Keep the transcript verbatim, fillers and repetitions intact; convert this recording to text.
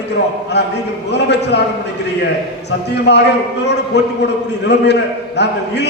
நினைக்கிறோம். ஆனால் நீங்கள் முதலமைச்சராக நினைக்கிறீங்க. சத்தியமாக உங்களோடு போட்டி போடக்கூடிய நிலைமையில நாங்கள் இல்லை.